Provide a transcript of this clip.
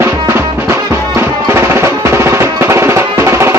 (no speech)